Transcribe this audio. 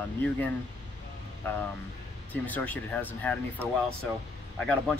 Mugen, Team Associated hasn't had any for a while, so I got a bunch.